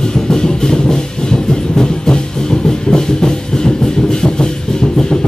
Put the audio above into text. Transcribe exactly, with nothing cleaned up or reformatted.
(no speech)